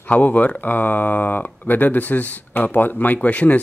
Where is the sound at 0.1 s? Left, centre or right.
Left.